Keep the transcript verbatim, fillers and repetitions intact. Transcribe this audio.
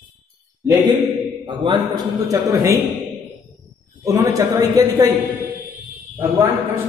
लेकिन भगवान कृष्ण तो चतुर हैं ही, उन्होंने चतुराई क्या दिखाई? भगवान कृष्ण।